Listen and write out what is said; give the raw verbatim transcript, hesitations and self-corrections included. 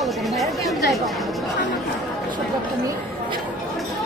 তুমি।